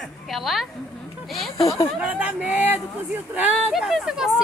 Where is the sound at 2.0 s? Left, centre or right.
Centre.